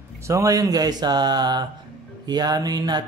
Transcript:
So ngayon guys, ianoin natin.